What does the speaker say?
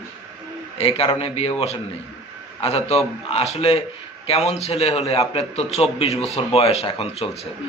এই কারণে বিয়ে বসেন নেই। আচ্ছা, তো আসলে কেমন ছেলে হলে, আপনার তো 24 বছর বয়স এখন চলছে।